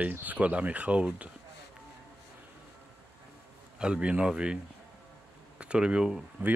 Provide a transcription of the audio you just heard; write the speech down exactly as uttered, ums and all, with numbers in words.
Składamy hołd Albinowi, który był.